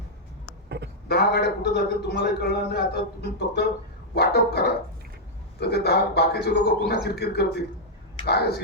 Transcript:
10 गाड्या कुठं जातील तुम्हाला कळणार नाही. आता तुम्ही फक्त वाटप करा, तर ते 10 बाकीचे लोक पुन्हा किरकिर करतील. काय?